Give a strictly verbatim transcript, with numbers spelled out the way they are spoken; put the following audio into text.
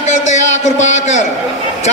कर, दया कृपा कर.